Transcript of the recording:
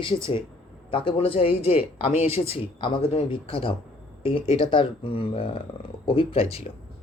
এসেছে তাকে বলেছে, এই যে আমি এসেছি, আমাকে তুমি ভিক্ষা দাও। এটা তার অভিপ্রায় ছিল।